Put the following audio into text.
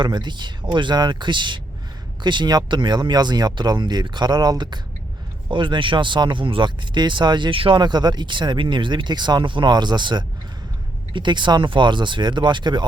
Görmedik. O yüzden hani kışın yaptırmayalım, yazın yaptıralım diye bir karar aldık. O yüzden şu an sunroofumuz aktif değil sadece. Şu ana kadar 2 sene bindiğimizde bir tek sunroofun arızası. Bir tek sunroof arızası verdi. Başka bir